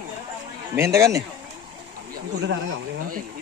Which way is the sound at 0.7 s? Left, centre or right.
Centre.